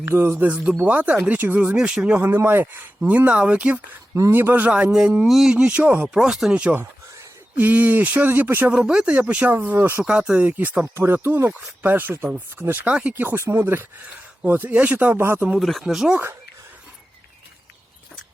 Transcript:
Десь здобувати, Андрійчик зрозумів, що в нього немає ні навиків, ні бажання, ні нічого, просто нічого. І що я тоді почав робити? Я почав шукати якийсь там порятунок, вперше там в книжках якихось мудрих. От, я читав багато мудрих книжок.